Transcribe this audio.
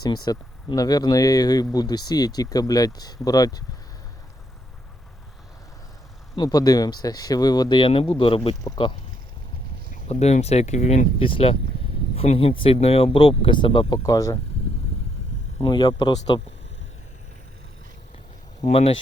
Наверное, я його і буду сіяти, тільки, блядь, брати. Ну, подивимося, ще виводи я не буду робити поки. Подивимося, як він після фунгіцидної обробки себе покаже. Ну, я просто. У мене.